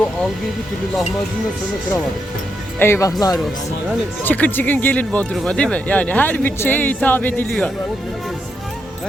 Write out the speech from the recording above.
Bu algıyı bir türlü lahmacundan sonra kıramadık. Eyvahlar olsun. Yani Çıkın çıkın gelin Bodrum'a, değil mi? Yani her bütçeye hitap ediliyor. Bodrum'a gelsin.